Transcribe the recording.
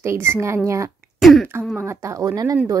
Stage nga niya ang mga tao na nandun.